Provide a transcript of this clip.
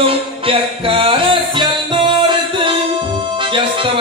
De acá hacia el norte ya estaba.